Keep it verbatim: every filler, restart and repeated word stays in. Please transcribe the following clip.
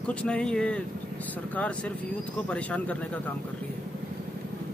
कुछ नहीं, ये सरकार सिर्फ यूथ को परेशान करने का काम कर रही है।